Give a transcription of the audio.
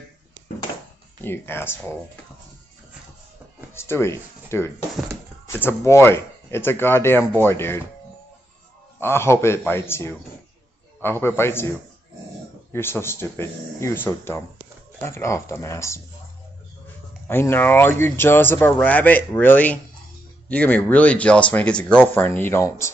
You asshole. Stewie, dude. It's a boy. It's a goddamn boy, dude. I hope it bites you. I hope it bites you. You're so stupid. You're so dumb. Knock it off, dumbass. I know, you're jealous of a rabbit? Really? You're gonna be really jealous when he gets a girlfriend and you don't.